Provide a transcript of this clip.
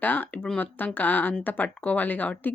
ఇప్పుడు మొత్తం అంతా పట్టుకోవాలి కాబట్టి.